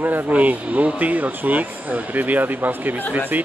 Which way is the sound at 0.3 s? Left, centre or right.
Right.